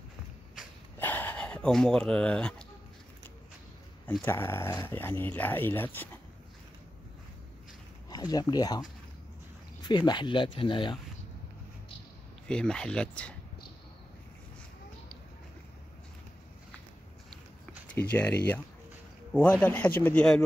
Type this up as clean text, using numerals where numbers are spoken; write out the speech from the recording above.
أمور نتاع يعني العائلات، حاجة مليحة. فيه محلات هنايا، فيه محلات تجارية، وهذا الحجم ديالو.